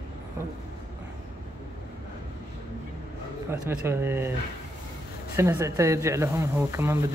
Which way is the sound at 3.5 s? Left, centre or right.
Centre.